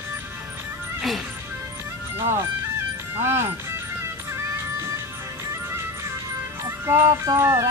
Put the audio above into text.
Hello, হ্যাঁ, আজকে তো।